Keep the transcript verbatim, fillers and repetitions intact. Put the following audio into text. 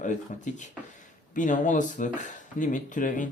Aritmetik, binom, olasılık, limit, türev.